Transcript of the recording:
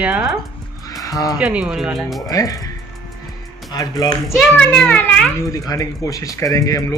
हाँ, क्या नहीं होने वाला है? आज ब्लॉग में कुछ न्यू दिखाने की कोशिश करेंगे हम लोग।